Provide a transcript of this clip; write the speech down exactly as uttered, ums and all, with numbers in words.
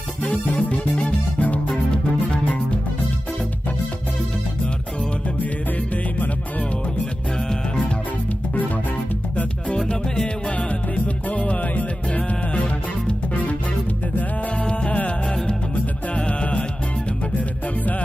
Dadaal ama dadaay.